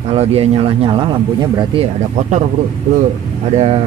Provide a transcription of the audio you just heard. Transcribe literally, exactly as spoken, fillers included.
Kalau dia nyala-nyala lampunya berarti ada kotor bro, bro. Ada.